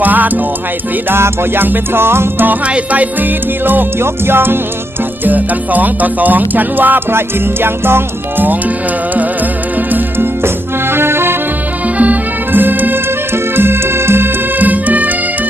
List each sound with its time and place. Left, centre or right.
0.0 s music: right
1.1 s music: right
2.6 s music: right
3.6 s music: right
5.2 s music: right
7.2 s music: right
9.7 s music: right
10.4 s music: right
11.9 s music: right
13.3 s music: right
14.6 s music: right